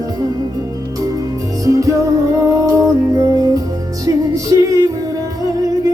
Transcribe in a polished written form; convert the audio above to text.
숨겨온 너의 진심을 알게.